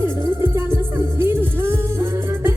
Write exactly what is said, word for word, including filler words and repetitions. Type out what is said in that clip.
รู้จะจังและสั่งที่หนูชอบแต่